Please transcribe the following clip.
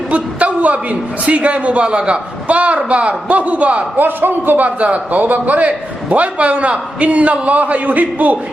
তাওয়াবিন, সিগায়ে মুবালাগা, বারবার, বহুবার, অসংখ্যবার যারা তওবা করে ভয় পায় না। ইন্নাল্লাহা ইউহিব্বু।